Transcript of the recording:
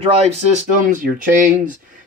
Drive systems, your chains,